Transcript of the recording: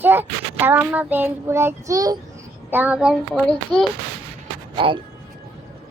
তারপর আমরা প্যান্ট পরেছি, জামা প্যান্ট পরেছি। তাই।